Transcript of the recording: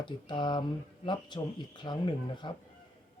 ติดตามรับชมอีกครั้งหนึ่งนะครับ